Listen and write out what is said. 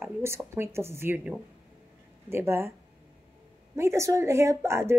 Kayo sa point of view nyo. 'Di ba? Might as well help others.